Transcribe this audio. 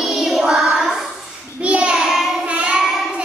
Miłość, jestem.